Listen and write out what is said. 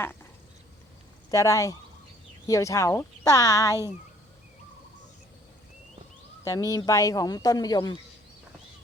จะอะไร เหี่ยวเฉาตาย แต่มีใบของต้นมะยม